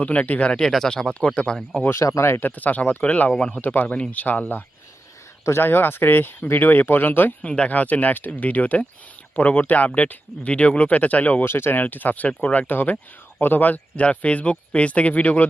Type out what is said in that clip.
নতুন একটি ভ্যারাইটি, এটা চাষাবাদ করতে পারেন। অবশ্যই আপনারা এটাতে চাষাবাদ করে লাভবান হতে পারবেন ইনশাআল্লাহ। তো যাই হোক, আজকের এই ভিডিও এ পর্যন্তই। দেখা হচ্ছে নেক্সট ভিডিওতে। পরবর্তী আপডেট ভিডিওগুলো পেতে চাইলে অবশ্যই চ্যানেলটি সাবস্ক্রাইব করে রাখতে হবে, অথবা যারা ফেসবুক পেজ থেকে ভিডিওগুলো।